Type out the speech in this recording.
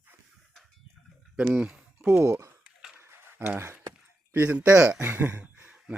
เป็นผู้พรีเซนเตอร์